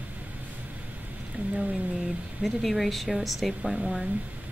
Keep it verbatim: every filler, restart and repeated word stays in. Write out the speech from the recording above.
I know we need humidity ratio at state point one.